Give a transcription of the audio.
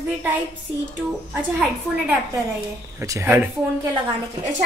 भी type C to, अच्छा headphone adapter है ये। अच्छा, हेडफोन के लगाने के लिए। अच्छा।